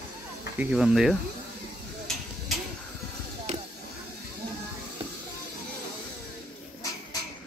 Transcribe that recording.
के के भन्दै हो?